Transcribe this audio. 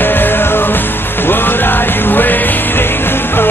What are you waiting for?